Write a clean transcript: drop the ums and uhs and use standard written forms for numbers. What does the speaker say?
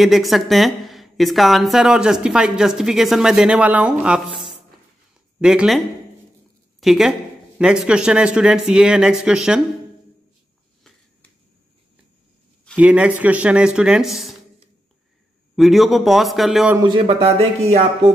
ये देख सकते हैं, इसका आंसर और जस्टिफिकेशन मैं देने वाला हूं, आप देख लें, ठीक है। नेक्स्ट क्वेश्चन है स्टूडेंट्स, ये है नेक्स्ट क्वेश्चन, ये नेक्स्ट क्वेश्चन है स्टूडेंट्स। वीडियो को पॉज कर ले और मुझे बता दें कि आपको।